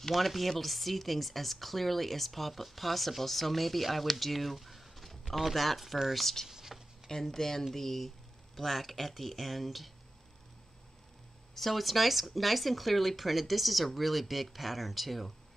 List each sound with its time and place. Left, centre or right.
0.1 s speech: centre
6.5 s a sound: centre
7.1 s speech: centre
11.7 s speech: centre